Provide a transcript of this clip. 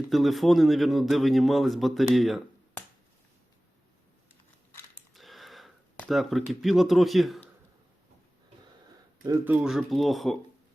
Телефони, наверное, де винімалась батарея. Так, прикипіло трохи. Это уже плохо.